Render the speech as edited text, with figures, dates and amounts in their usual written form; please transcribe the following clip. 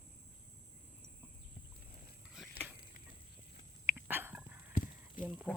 Yan po.